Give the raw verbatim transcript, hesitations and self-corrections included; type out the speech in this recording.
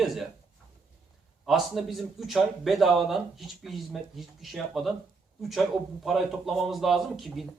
Ya. Aslında bizim üç ay bedavadan hiçbir hizmet, hiçbir şey yapmadan üç ay o bu parayı toplamamız lazım ki bir